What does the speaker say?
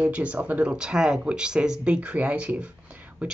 Edges of a little tag which says be creative, which